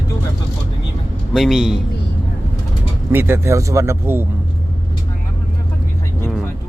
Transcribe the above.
จุแบบสดๆอย่างนี้ไหม ไม่มี มีแต่แถวสุวรรณภูมิ ทางนั้นมันไม่ค่อยมีใครกินซอยจุ